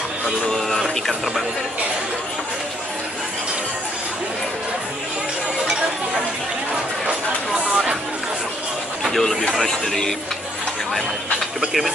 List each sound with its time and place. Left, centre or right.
0.5 s speech: centre
6.7 s a sound: right
9.0 s speech: centre